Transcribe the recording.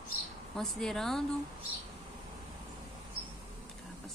Considerando.